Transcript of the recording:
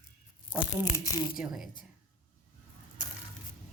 কত মুচমুচে হয়েছে।